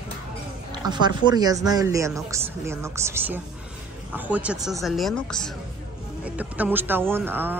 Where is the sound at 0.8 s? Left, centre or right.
Centre.